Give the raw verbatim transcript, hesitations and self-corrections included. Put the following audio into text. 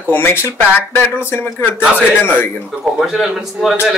Commercial packed ആയിട്ടുള്ള സിനിമയ്ക്ക് വ്യത്യാസം ഇല്ലെന്ന് ചോദിക്കുന്നു. കൊമേഴ്ഷ്യൽ എലിമെന്റ്സ് എന്ന് പറയുന്ന.